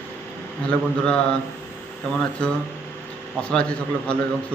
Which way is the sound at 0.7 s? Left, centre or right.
Centre.